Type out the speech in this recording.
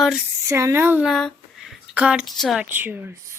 Barcelona kartı açıyoruz.